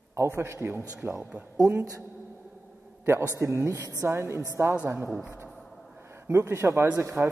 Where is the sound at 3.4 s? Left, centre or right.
Right.